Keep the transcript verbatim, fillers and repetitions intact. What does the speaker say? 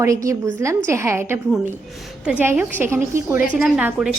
পরে গিয়ে বুঝলাম যে হ্যাঁ, এটা ভূমি। তো যাই হোক, সেখানে কি করেছিলাম না করে।